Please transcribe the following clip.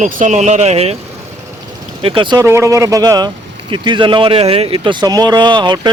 नुकसान होणार आहे. हे कसं रोडवर बघा किती जनावरे आहे. इथं समोर हॉटेल.